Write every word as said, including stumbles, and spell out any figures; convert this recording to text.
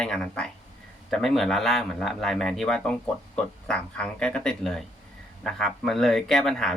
งานนั้นไป จะไม่เหมือนร้านล่างเหมือน LINE MAN ที่ว่าต้องกดกดสามครั้งแกก็ติดเลย นะครับ มันเลยแก้ปัญหา